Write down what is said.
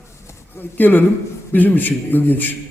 Gelelim bizim için ilginç.